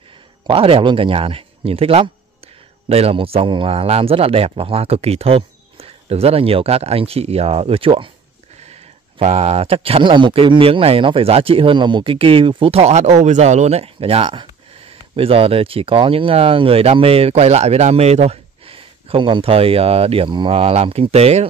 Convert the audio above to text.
Quá đẹp luôn cả nhà này, nhìn thích lắm. Đây là một dòng lan rất là đẹp và hoa cực kỳ thơm, được rất là nhiều các anh chị ưa chuộng. Và chắc chắn là một cái miếng này nó phải giá trị hơn là một cái cây Phú Thọ HO bây giờ luôn đấy cả nhà. Bây giờ thì chỉ có những người đam mê quay lại với đam mê thôi, không còn thời điểm làm kinh tế.